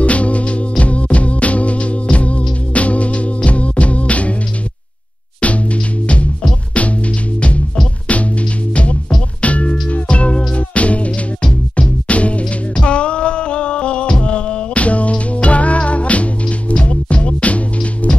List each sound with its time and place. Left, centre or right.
0.0 s music: left
5.4 s music: left
8.1 s music: left
12.1 s music: left
12.8 s music: left
14.8 s music: left